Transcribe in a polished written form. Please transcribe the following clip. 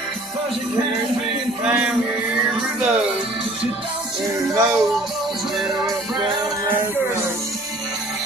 'Cause you can't hang from the mirror love. Don't you know all those little brown-eyed girls?